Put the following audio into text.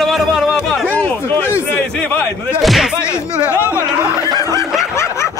Bora, bora, bora, bora. 1, 2, 3 e vai. Não deixa que vai. 6 mil reais. Não, mano. Não.